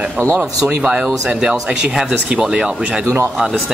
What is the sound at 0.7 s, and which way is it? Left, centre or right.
Speech, centre.